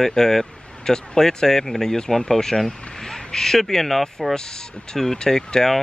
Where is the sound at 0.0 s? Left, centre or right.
Centre.